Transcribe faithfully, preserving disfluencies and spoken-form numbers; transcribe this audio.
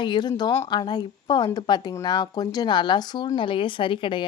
இருந்தோம். ஆனால் இப்போ வந்து பார்த்திங்கன்னா கொஞ்ச நாளாக சூழ்நிலையே சரி கிடையாது.